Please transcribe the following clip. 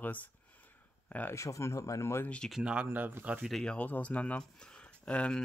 Ja, ich hoffe, man hört meine Mäuse nicht, die knagen da gerade wieder ihr Haus auseinander.